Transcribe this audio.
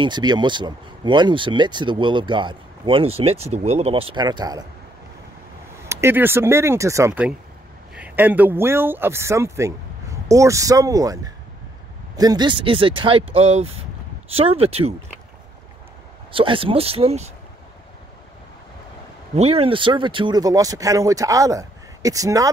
To be a Muslim, one who submits to the will of God, one who submits to the will of Allah subhanahu wa ta'ala. If you're submitting to something and the will of something or someone, then this is a type of servitude. So as Muslims, we're in the servitude of Allah subhanahu wa ta'ala. It's not